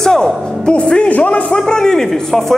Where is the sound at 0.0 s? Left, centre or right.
Centre.